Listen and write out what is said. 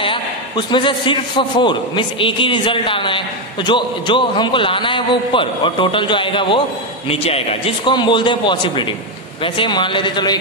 आया उसमें से सिर्फ 4 मीन्स एक ही रिजल्ट आना है, तो जो हमको लाना है वो ऊपर और टोटल जो आएगा वो नीचे आएगा, जिसको हम बोलते हैं पॉसिबिलिटी। वैसे मान लेते चलो एक।